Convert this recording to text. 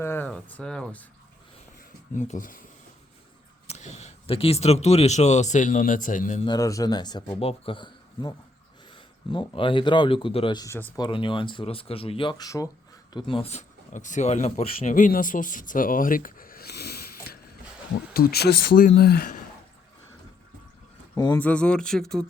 Оце ось. Ну тут. В такій структурі, що сильно не цей, не розженеся по бабках. Ну, а гідравліку, до речі, зараз пару нюансів розкажу, як що. Тут у нас аксіально-поршневий насос, це агрік. О, тут щось слине. Вон зазорчик тут.